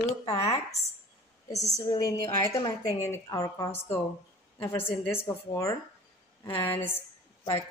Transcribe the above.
Packs. This is a really new item, I think, in our Costco. Never seen this before, and it's by.